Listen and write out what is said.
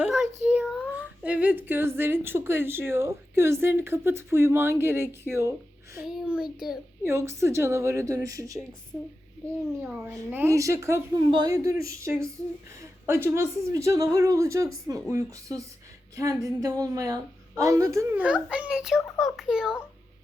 Acıyor. Evet, gözlerin çok acıyor. Gözlerini kapatıp uyuman gerekiyor. Uyumadım. Yoksa canavara dönüşeceksin. Bilmiyorum anne. Ninja kaplumbağaya dönüşeceksin. Acımasız bir canavar olacaksın. Uykusuz, kendinde olmayan. Anladın mı? Anne çok kokuyor.